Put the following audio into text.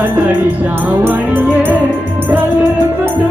लड़ी श्रावणीय।